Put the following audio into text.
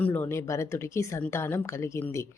లోనే భరతుడికి సంతానం కలిగింది.